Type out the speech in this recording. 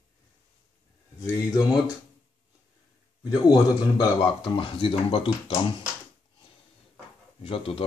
Az idomot. Ugye óhatatlanul belevágtam az idomba, tudtam. És attól.